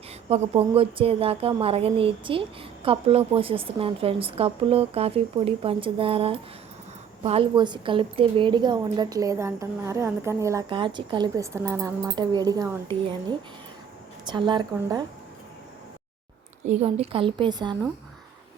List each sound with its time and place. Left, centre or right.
0.3 s a woman's voice: right
14.3 s speech: centre
16.6 s speech: right